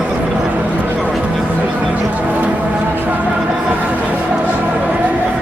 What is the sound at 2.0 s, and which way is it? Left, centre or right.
Music, right.